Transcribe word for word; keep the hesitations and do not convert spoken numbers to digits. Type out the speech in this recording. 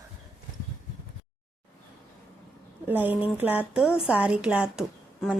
Lining cloth, sari cloth. మన.